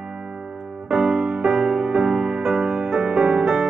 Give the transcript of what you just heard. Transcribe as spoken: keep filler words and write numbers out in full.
(no speech)